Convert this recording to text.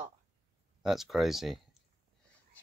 That's crazy.